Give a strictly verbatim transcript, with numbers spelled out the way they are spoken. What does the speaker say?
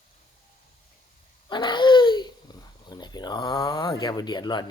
มานะเอ้ย เบิ่งแหน่พี่น้องอย่าไปเดือดร้อน